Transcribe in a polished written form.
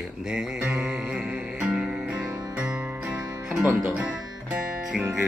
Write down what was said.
네. 한 번 더.